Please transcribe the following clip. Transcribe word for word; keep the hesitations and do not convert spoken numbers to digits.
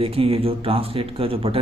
देखें ये जो ट्रांसलेट का जो बटन।